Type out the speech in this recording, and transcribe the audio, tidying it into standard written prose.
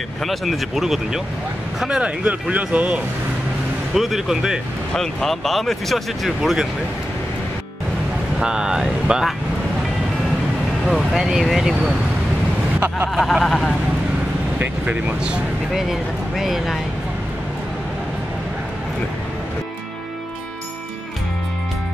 변하셨는지 모르거든요. 카메라 앵글을 돌려서 보여드릴 건데 과연 마음에 드셨을지 모르겠네. Hai, ba. Oh, very, very good. Thank you very much. Very, very nice. 네.